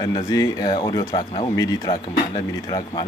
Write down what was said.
እነዚህ audio track ነው። MIDI track ም አለ። MIDI track ማለት